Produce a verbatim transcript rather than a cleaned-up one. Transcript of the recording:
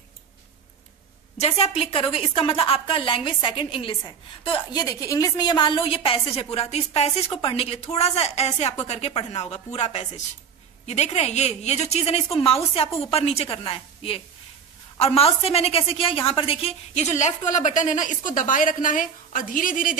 जैसे आप क्लिक करोगे इसका मतलब आपका language second English है। तो ये देखिए इंग्लिश में ये मान लो ये पैसेज है पूरा, तो इस पैसेज को पढ़ने के लिए थोड़ा सा ऐसे आपको करके पढ़ना होगा पूरा पैसेज। ये देख रहे हैं, ये ये जो चीज है ना, इसको माउस से आपको ऊपर नीचे करना है ये। और माउस से मैंने कैसे किया, यहां पर देखिए ये जो लेफ्ट वाला बटन है ना, इसको दबाए रखना है और धीरे धीरे।